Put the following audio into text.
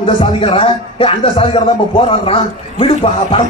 இந்த சாதிக்காரன், அந்த சாதிக்காரன் தான் இப்ப போராடுறான், விடுப்பா.